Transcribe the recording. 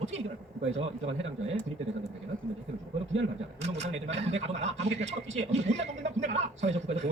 어떻게 해결할 거야? 국가에서 일정한 해당자의 군입대 대상자들에게는 군면제 혜택을 주고 그거는 분야를 가리지 않아요. 운동 못하는 애들만 군대 가둬놔라. 감옥에 그냥 쳐넣듯이 이 못난 놈들만 군대 가라. 사회적 국가에서.